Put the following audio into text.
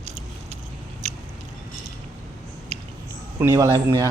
พรุ่งนี้วันอะไรพรุ่งนี้?